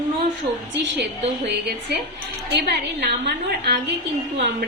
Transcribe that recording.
সবজি সেদ্ধ হয়ে গেছে। এবারে নামানোর আগে কিন্তু আমরা